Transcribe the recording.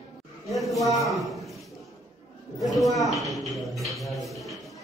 ए दुआ।